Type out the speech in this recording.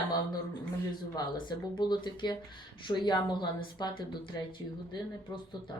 Нормалізувалася, бо було таке, що я могла не спати до 3-ї години, просто так.